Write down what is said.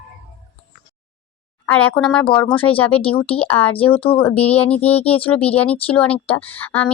আর এখন আমার বরমশাই যাবে ডিউটি, আর যেহেতু বিরিয়ানি দিয়ে গিয়েছিলো, বিরিয়ানি ছিল অনেকটা, আমি।